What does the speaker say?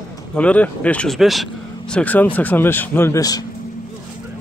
Номери 505 80 85 05.